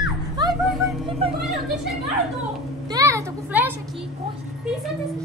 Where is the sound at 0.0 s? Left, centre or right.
Centre.